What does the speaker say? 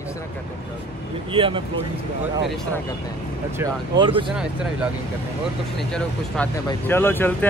इस तरह करते हैं। ये हमें व्लॉगिंग और फिर इस तरह करते हैं। अच्छा, और कुछ ना इस तरह व्लॉगिंग करते हैं, और कुछ नहीं। चलो कुछ खाते हैं भाई, चलो चलते हैं।